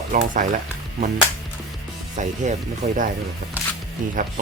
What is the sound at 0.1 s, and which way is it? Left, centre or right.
Speech, right.